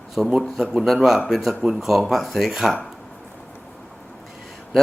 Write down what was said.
สมมุติสกุลนั้นว่าเป็นสกุลของพระเสขะ